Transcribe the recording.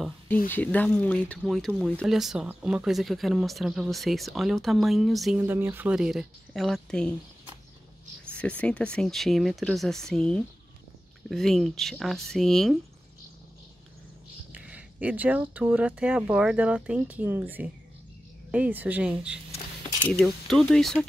Gente, dá muito, muito, muito. Olha só, uma coisa que eu quero mostrar pra vocês. Olha o tamanhozinho da minha floreira. Ela tem 60 centímetros assim, 20 assim. E de altura até a borda ela tem 15. É isso, gente. E deu tudo isso aqui.